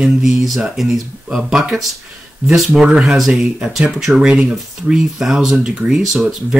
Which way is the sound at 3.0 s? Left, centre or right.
Centre.